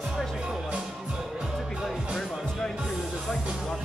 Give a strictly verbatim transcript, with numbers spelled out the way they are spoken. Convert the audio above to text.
It's actually cool. Like, particularly very much. I was going through, there's a site called.